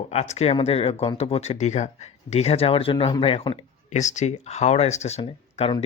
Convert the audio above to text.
আজকে আমাদের গন্তব্য হচ্ছে দীঘা। দীঘা যাওয়ার জন্য আমরা এখন এসছি হাওড়া স্টেশনে, কারণ।